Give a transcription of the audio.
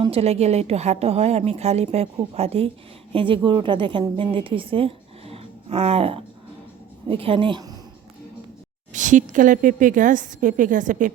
অঞ্চলে গেলে একটু হাঁটা হয়, আমি খালি পায়ে খুব হাঁটি। এই যে গরুটা দেখেন বেঁধে থুইছে। আর ওইখানে শীতকালে পেঁপে গাছে পেঁপে।